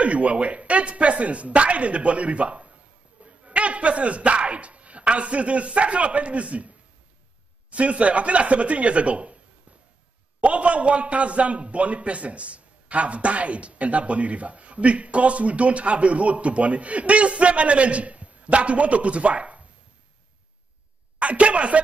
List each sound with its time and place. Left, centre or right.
0.0 s speech: right
7.7 s a man's voice: right
10.4 s a man's voice: right
21.2 s a man's voice: right